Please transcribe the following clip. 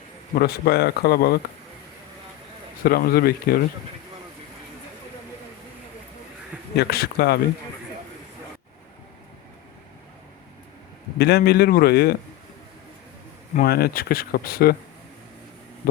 Burası bayağı kalabalık. Sıramızı bekliyoruz. Yakışıklı abi. Bilen bilir burayı. Muayene çıkış kapısı.